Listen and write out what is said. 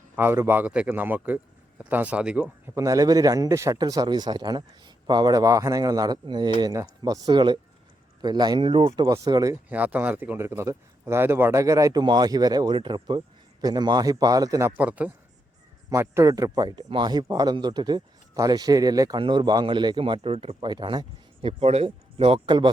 ആ ഒരു ഭാഗത്തേക്ക് നമുക്ക് എത്താൻ സാധിക്കും. ഇപ്പോൾ നിലവിൽ 2 ഷട്ടിൽ സർവീസായിട്ടാണ് ഇപ്പോൾ അവിടെ വാഹനങ്ങൾ പിന്നെ ബസ്സുകൾ, ഇപ്പോൾ ലൈനിലൂട്ട് ബസ്സുകൾ യാത്ര നടത്തിക്കൊണ്ടിരിക്കുന്നത്. അതായത് വടകര ടു മാഹി വരെ ഒരു ട്രിപ്പ്, പിന്നെ മാഹി പാലത്തിനപ്പുറത്ത് മറ്റൊരു ട്രിപ്പായിട്ട്, മാഹി പാലം തൊട്ടിട്ട് തലശ്ശേരി അല്ലെ കണ്ണൂർ ഭാഗങ്ങളിലേക്ക് മറ്റൊരു ട്രിപ്പായിട്ടാണ് ഇപ്പോൾ ലോക്കൽ.